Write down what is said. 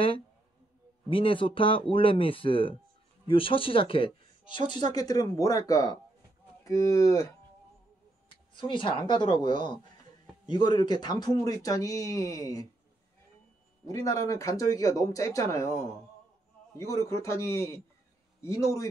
미네소타 울렌미스 요 셔츠 자켓. 셔츠 자켓들은 뭐랄까 손이 잘 안 가더라고요. 이거를 이렇게 단품으로 입자니 우리나라는 간절기가 너무 짧잖아요. 이거를 그렇다니 이너로.